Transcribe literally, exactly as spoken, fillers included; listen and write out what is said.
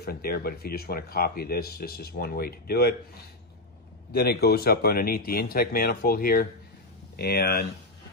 There, but if you just want to copy this, this is one way to do it. Then it goes up underneath the intake manifold here, and